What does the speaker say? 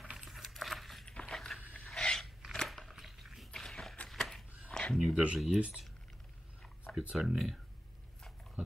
У них даже есть специальные.